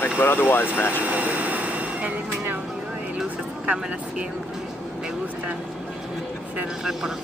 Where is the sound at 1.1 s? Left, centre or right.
Right.